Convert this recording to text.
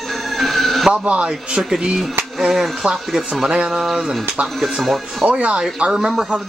Bye-bye, chickadee. And clap to get some bananas, and clap to get some more. Oh yeah, I remember how to